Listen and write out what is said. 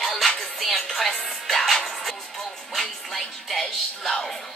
Alakazam Presto. Goes both ways like Dejlo.